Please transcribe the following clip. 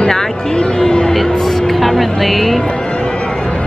It's currently